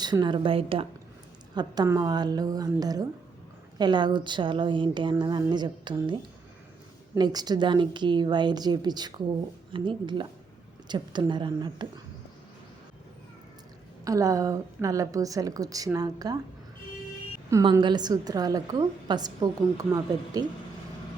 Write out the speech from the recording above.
కూర్చున్నారు బయట అత్తమ్మ వాళ్ళు అందరూ. ఎలా గుచ్చాలో ఏంటి అన్నది అన్నీ చెప్తుంది. నెక్స్ట్ దానికి వైర్ చేయించుకో అని ఇట్లా చెప్తున్నారు అన్నట్టు. అలా నల్ల పూసలు గుచ్చినాక మంగళసూత్రాలకు పసుపు కుంకుమ పెట్టి.